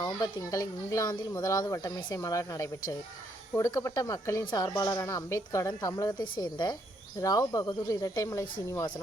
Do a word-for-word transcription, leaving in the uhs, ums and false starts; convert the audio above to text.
November திங்கள் இங்கிலாந்தில் முதலாவது வட்டமேசை மாநாடு நடைபெற்றது. ஒடுக்கப்பட்ட மக்களின் சார்பாளரான அம்பேத்கருடன் தமிழகத்தைச் சேர்ந்த ராவ் பகதூர் இரட்டைமலை சீனிவாசனும்.